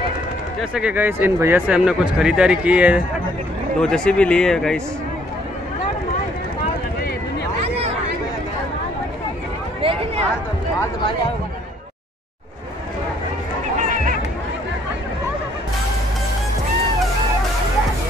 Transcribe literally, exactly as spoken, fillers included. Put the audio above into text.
जैसे कि guys in भैया से हमने कुछ खरीदारी की है, दो जर्सी भी ली है गाइस।